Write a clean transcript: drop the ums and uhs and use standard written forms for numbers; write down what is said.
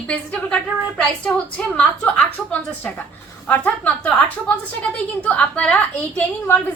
Vegetable কাটারের প্রাইসটা হচ্ছে মাত্র 850 টাকা। অর্থাৎ মাত্র 850 টাকাতেই কিন্তু আপনারা এই 10 in 1।